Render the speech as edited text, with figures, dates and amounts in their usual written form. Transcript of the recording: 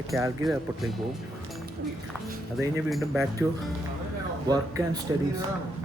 Calgary എയർപോർട്ടിലേക്ക് പോകും. അത് കഴിഞ്ഞ് വീണ്ടും back to work and studies.